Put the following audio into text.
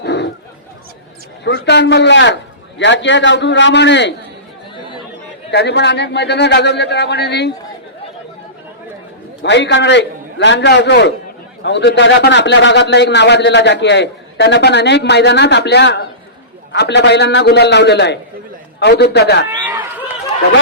सुलतान मल्हार याची आहेत अवधूत रामाणे. त्यांनी पण अनेक मैदानं गाजवले रामाणेनी. भाई कांगडे, लांजा असोळ. अवधूत दादा पण आपल्या भागातला एक नावाजलेला जाकी आहे. त्यांना पण अनेक मैदानात आपल्या आपल्या बैलांना गुलाल लावलेला आहे अवधूत दादा.